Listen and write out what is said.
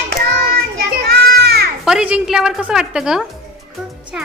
परी जिंकल्यावर कसं वाटतं ग? खूप छान.